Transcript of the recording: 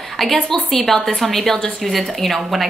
I guess we'll see about this one. Maybe I'll just use it, you know, when I